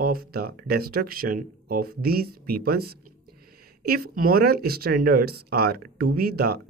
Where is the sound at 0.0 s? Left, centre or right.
Right.